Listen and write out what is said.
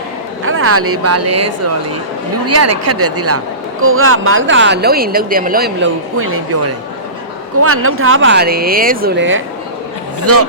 အဲ့ဒါလေးဘာလဲဆိုတော့လေလူတွေကလည်းခက်တယ်သိလားကိုကမာဥသာလှုပ်ရင်လှုပ်တယ်မလှုပ်ရင်မလှုပ်ဘူးပွင့်လင်းပြောတယ်ကိုကလှုပ်ထားပါတယ်ဆိုလေဇွတ်။